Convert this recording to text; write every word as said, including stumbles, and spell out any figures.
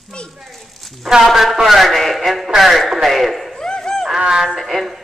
Tom and Bernie in third place. And in